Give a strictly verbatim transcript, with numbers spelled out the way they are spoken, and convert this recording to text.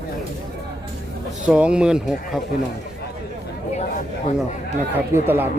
สองหมื่นหกครับพี่น้อง เบิ่งเอานะครับอยู่ตลาด